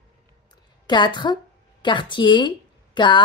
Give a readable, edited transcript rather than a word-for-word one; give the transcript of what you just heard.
4. Quartier, K.